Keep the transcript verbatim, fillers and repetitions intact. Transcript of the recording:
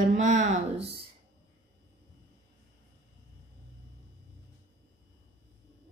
Mouse.